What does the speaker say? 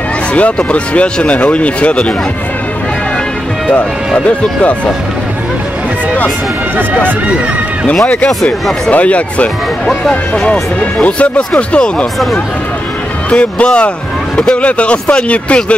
Свято присвячене Галині Федорівні. Так, а де ж тут каса? Без кассы, здесь кассы нет. Немає каси? А як це? Вот так, пожалуйста, любой. Усе безкоштовно. Абсолютно. Ти ба! Уявляєте, останній тиждень.